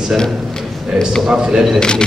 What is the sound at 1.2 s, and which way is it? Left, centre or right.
Speech, centre.